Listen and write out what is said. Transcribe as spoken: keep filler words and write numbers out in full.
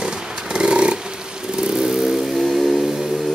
(no speech)